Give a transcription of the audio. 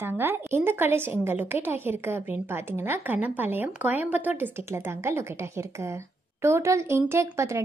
தாங்க. இந்த காலேஜ் எங்கே லொக்கேட் ஆகியிருக்கு அப்படின்னு பார்த்தீங்கன்னா கண்ணம்பாளையம், கோயம்புத்தூர் டிஸ்ட்ரிக்டில் தாங்க லொக்கேட் ஆகியிருக்கு. டோட்டல் இன்டேக் பற்றின